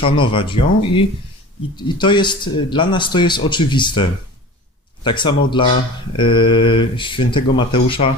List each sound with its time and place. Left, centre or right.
0.0 s speech: centre